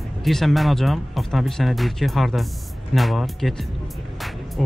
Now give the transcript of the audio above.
Deyirsən mən acam, avtomobil sənə deyir ki, harda nə var, get.